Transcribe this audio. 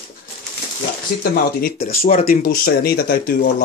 Ja sitten mä otin itselle suodatinpusseja, niitä täytyy olla.